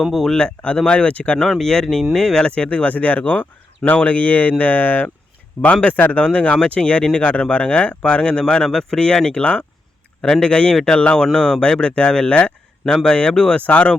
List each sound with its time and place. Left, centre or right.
0.0 s speech: centre
0.9 s speech: left
1.4 s speech: centre
2.6 s speech: left
6.2 s speech: left
7.0 s speech: centre
7.5 s a man's voice: left; by 10.5 s centre
10.5 s speech: left
10.8 s speech: centre
13.7 s speech: left